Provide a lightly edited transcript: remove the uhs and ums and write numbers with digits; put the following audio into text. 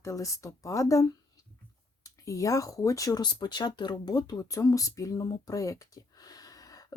Листопада, і я хочу розпочати роботу у цьому спільному проєкті.